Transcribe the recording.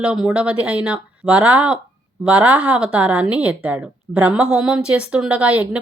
మూడవది అయిన వరాహావతారాన్ని ఎత్తాడు. బ్రహ్మ హోమం చేస్తుండగా యజ్ఞ